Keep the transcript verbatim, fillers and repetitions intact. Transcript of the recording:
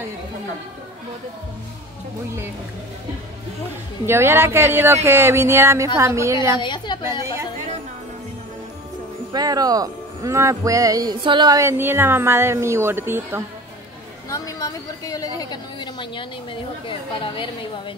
Muy lejos. Yo hubiera querido que viniera mi familia. Pero no se puede. Y solo va a venir la mamá de mi gordito. No, mi mami, porque yo le dije que no iba a ir mañana y me dijo que para verme iba a venir.